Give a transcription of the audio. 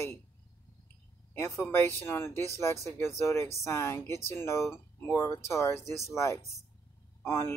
Information on the dislikes of your zodiac sign. Get to know more of a Taurus dislikes on.